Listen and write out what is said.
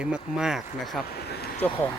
มากๆนะครับ เจ้าของ